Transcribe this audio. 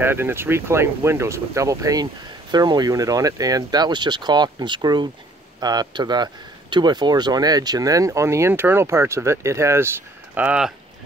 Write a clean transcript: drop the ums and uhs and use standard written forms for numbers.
And it's reclaimed windows with double pane thermal unit on it, and that was just caulked and screwed to the 2x4s on edge. And then on the internal parts of it, it has